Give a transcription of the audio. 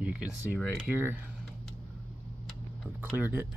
You can see right here, I've cleared it.